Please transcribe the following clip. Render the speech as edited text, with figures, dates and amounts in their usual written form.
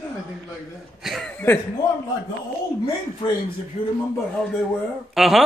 Anything like that. That's more like the old mainframes, if you remember how they were.